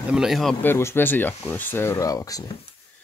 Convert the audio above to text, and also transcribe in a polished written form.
Tämmönen ihan perus vesijakku nyt seuraavaksi. Niin.